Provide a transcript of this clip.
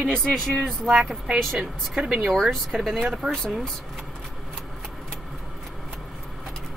Issues, lack of patience. Could have been yours, could have been the other person's.